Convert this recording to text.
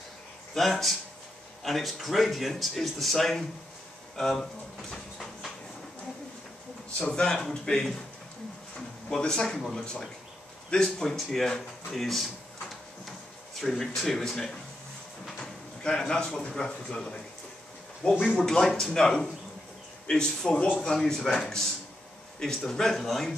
That and its gradient is the same. So that would be what the second one looks like. This point here is 3 root 2, isn't it? Okay, and that's what the graph would look like. What we would like to know is for what values of x is the red line.